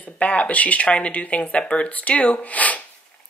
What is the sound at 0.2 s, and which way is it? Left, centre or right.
Speech, left.